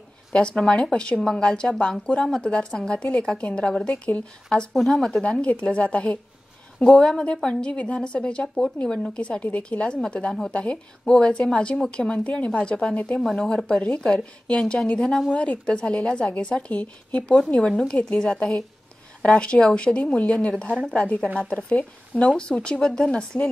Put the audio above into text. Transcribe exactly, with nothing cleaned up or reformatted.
त्याचप्रमाणे पश्चिम बंगालच्या बांकुरा मतदारसंघातील एका केंद्रावर देखील आज पुन्हा मतदान घेतलं जात आहे. गोव्यामध्ये पणजी विधानसभेच्या पोटनिवडणुकीसाठी देखील आज मतदान होत आहे. गोव्याचे माजी मुख्यमंत्री आणि भाजपा नेते मनोहर पर्रीकर यांच्या निधनामुळे रिक्त झालेल्या जागेसाठी ही पोटनिवडणूक घेतली जात आहे. राष्ट्रीय औषधी मूल्य निर्धारण प्राधिकरणातर्फे नऊ सूचीबद्ध नसलेल्या.